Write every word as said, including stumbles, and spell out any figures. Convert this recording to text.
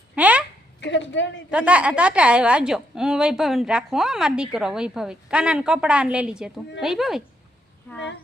હે તો તા- તાટા આવ્યા આવજો. હું વૈભવને રાખું હો, મારો દીકરો વૈભવી. કાનાને કપડાં લઈ લીજે તું વૈભવી.